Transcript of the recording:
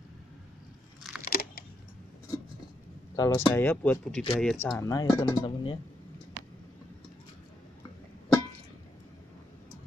Kalau saya buat budidaya channa ya teman-teman ya.